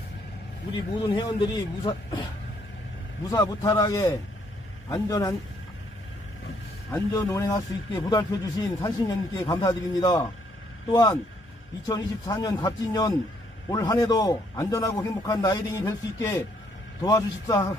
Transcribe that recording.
우리 모든 회원들이 무사무탈하게 안전 운행할 수 있게 보살펴 주신 산신령님께 감사드립니다. 또한 2024년 갑진년 올 한 해도 안전하고 행복한 라이딩이 될 수 있게 도와주십사.